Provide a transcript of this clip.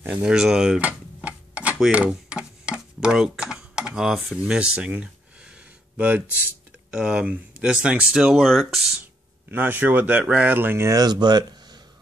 And there's a wheel broke off and missing. But this thing still works. Not sure what that rattling is, but